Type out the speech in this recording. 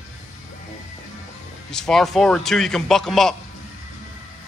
He's far forward too. You can buck him up.